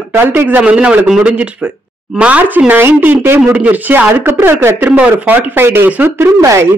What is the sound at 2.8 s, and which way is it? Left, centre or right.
Speech, right.